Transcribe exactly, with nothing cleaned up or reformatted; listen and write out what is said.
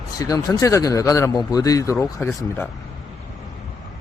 지금 전체적인 외관을 한번 보여드리도록 하겠습니다.